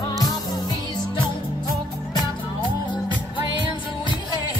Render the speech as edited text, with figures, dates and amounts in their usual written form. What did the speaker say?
Please don't talk about all the plans we had.